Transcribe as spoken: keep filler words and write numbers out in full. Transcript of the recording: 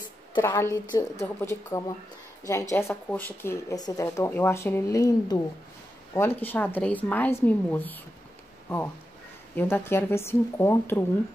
Tralha de, de roupa de cama. Gente, essa coxa aqui, esse edredom, eu acho ele lindo. Olha que xadrez mais mimoso. Ó, eu ainda quero ver se encontro um.